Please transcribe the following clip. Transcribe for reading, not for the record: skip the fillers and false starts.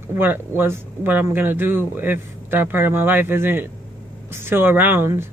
What I'm gonna do if that part of my life isn't still around.